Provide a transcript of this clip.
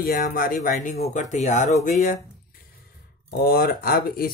यह हमारी वाइंडिंग होकर तैयार हो गई है और अब इस।